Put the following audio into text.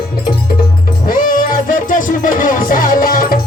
हो, आजच्या शुभ दिवसाला.